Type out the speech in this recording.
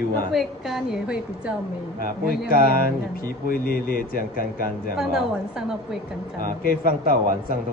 它不会干，也会比较美。啊，不会干，你皮不会裂裂这样干干这样。放到晚上都不会干干。啊，可以放到晚上都。